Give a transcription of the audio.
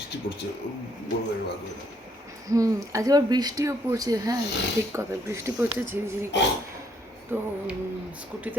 বৃষ্টি পড়ছে, বড় গাড়ি বার করে। আজ আবার বৃষ্টিও পড়ছে। হ্যাঁ, ঠিক কথা, বৃষ্টি পড়ছে ঝিরিঝিরি করে। তো স্কুটিতে।